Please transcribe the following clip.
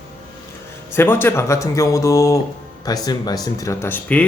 세 번째 방 같은 경우도 말씀드렸다시피